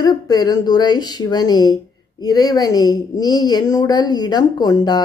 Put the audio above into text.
திருப்பெருந்துறை சிவனே இறைவனே, நீ என்னுடல் இடம் கொண்டாய்.